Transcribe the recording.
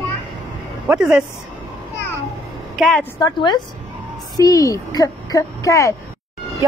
What is this? Cat. Start with C. K K cat.